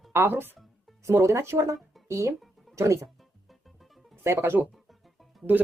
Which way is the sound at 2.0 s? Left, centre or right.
Right.